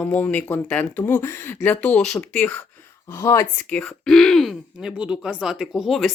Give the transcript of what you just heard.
Контент. Тому для того, щоб тих гадських, не буду казати кого, ви.